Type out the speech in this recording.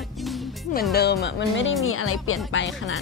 เหมือนเดิมอะมันไม่ได้มีอะไรเปลี่ยนไปขนาด